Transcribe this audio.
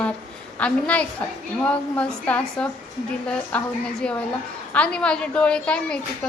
आम्ही नाही खात. मग मस्त असं दिलं आहोंना जेवायला आणि माझे डोळे काय माहिती.